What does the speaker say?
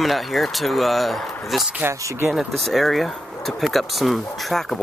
Coming out here to this cache again at this area to pick up some trackable.